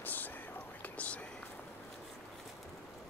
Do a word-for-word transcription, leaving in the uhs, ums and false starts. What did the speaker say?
Let's see what we can see.